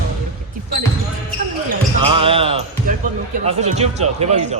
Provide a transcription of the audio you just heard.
이렇게 뒷발에 좀 차는 영상 10번 넘게 봤어요. 아, 그죠. 귀엽죠? 대박이죠?